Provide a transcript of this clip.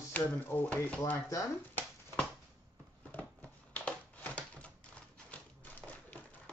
0708 Black Diamond.